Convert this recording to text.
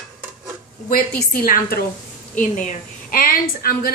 with the cilantro in there. And I'm gonna